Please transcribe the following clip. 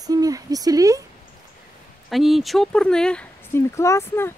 С ними веселей, они не чопорные, с ними классно.